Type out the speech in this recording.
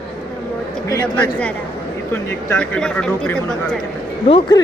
मग तिकडं बघ जरा. इथून एक 4 किलोमीटर ढोकरी म्हणून गाव आहे तिथं. ढोकरी.